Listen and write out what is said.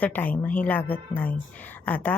टाईमही लागत नाही. आता.